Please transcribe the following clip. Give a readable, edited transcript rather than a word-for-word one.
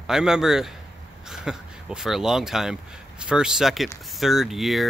I remember, well, for a long time, first, second, third year.